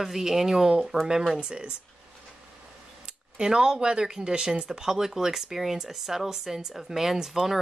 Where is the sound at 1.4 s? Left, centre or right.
Right.